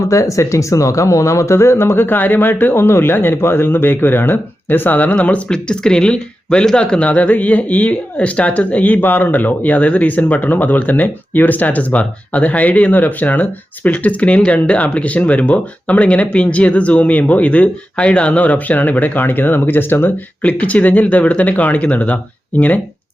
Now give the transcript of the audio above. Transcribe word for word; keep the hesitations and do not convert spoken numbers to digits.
Settings നോക്കാം. മൂന്നാമത്തത് നമുക്ക് കാര്യമായിട്ട് ഒന്നുമില്ല. ഞാനിപ്പോൾ അതിൽ നിന്ന് ബേക്ക് വരികയാണ്. ഇത് സാധാരണ നമ്മൾ സ്പ്ലിറ്റ് സ്ക്രീനിൽ വലുതാക്കുന്ന, അതായത് ഈ ഈ സ്റ്റാറ്റസ് ഈ ബാർ ഉണ്ടല്ലോ, ഈ അതായത് റീസെന്റ് ബട്ടണും അതുപോലെ തന്നെ ഈ ഒരു സ്റ്റാറ്റസ് ബാർ, അത് ഹൈഡ് ചെയ്യുന്ന ഒരു ഓപ്ഷനാണ്. സ്പ്ലിറ്റ് സ്ക്രീനിൽ രണ്ട് ആപ്ലിക്കേഷൻ വരുമ്പോൾ നമ്മളിങ്ങനെ പിഞ്ച് ചെയ്ത് സൂം ചെയ്യുമ്പോൾ ഇത് ഹൈഡ് ആകുന്ന ഒരു ഓപ്ഷനാണ് ഇവിടെ കാണിക്കുന്നത്. നമുക്ക് ജസ്റ്റ് ഒന്ന് ക്ലിക്ക് ചെയ്ത് കഴിഞ്ഞാൽ ഇത് ഇവിടെ തന്നെ കാണിക്കുന്നുണ്ട്. ഇതാ ഇങ്ങനെ.